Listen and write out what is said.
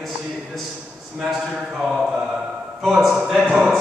This semester called Dead Poets.